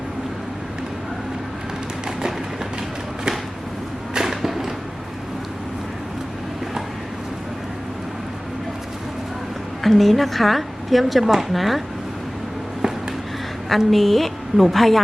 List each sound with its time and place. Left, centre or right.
4.1 s a sound: centre
9.8 s a woman's voice: centre
13.7 s a woman's voice: centre